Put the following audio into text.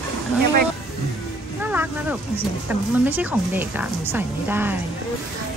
เดี๋ยวไป น่ารักนะลูกแต่มันไม่ใช่ของเด็กอะหนูใส่ไม่ได้